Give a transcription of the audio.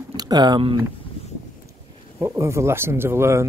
What other lessons I've learned?